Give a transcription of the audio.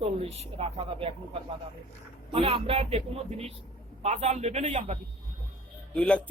40 রাখা যাবে এখনকার বাজারে। মানে আমরা যে কোনো জিনিস বাজার লেভেলেই আমরা বিক্রি করি। 2 লাখ।